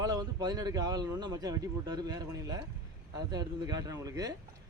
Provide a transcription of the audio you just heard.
வாழை வந்து 17க்கு ஆகலன்னு மச்சான் வெட்டி போட்டார், வேறு பணியில். அதை தான் எடுத்து வந்து காட்டுறேன் உங்களுக்கு.